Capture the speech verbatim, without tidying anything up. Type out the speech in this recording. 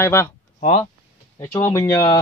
Vào đó để cho mình.